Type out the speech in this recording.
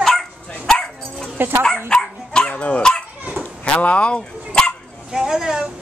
They talk to you, Jimmy. Yeah, I know it. Hello? Hello.